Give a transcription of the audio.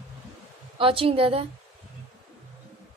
Oching, dada.